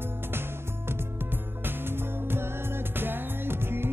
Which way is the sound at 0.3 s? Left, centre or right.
Right.